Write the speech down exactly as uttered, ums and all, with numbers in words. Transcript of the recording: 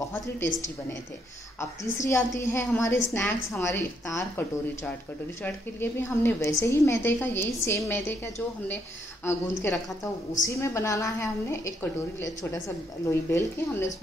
बहुत ही टेस्टी बने थे। अब तीसरी आती है हमारे स्नैक्स, हमारे इफ्तार कटोरी चाट। कटोरी चाट के लिए भी हमने वैसे ही मैदे का, यही सेम मैदे का जो हमने गूंद के रखा था उसी में बनाना है। हमने एक कटोरी छोटा सा लोई बेल के हमने उसमें।